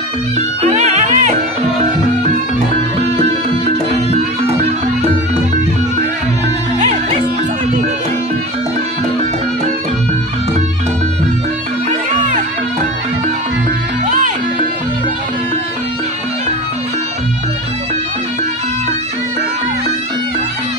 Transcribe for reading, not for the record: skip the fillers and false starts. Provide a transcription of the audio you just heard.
(no speech)